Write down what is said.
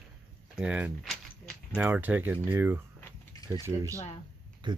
And now we're taking new pictures. Good smile. Good.